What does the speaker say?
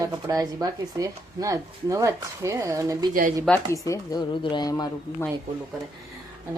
કપડાં હજી બાકી છે, ના, નવા જ છે અને બીજા હજી બાકી છે. જો રુદ્ર મારું માઇક ઓલું કરે. અને.